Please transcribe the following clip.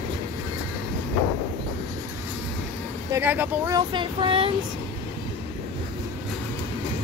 They got a couple real fan friends.